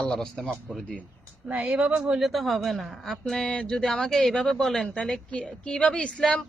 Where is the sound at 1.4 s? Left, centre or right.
Right.